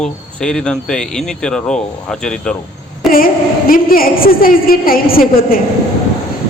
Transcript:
ಸೇರಿದಂತೆ ಇನ್ನಿತರರು ಹಾಜರಿದ್ದರು. ನಿಮಗೆ ಎಕ್ಸಸೈಸ್ಗೆ ಟೈಮ್ ಸಿಗುತ್ತೆ.